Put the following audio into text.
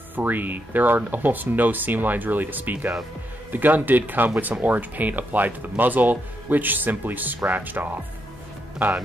Free. There are almost no seamlines really to speak of. The gun did come with some orange paint applied to the muzzle, which simply scratched off.